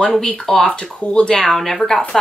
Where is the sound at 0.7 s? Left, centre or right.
Left.